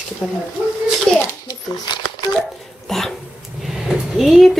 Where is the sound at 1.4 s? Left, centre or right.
Left.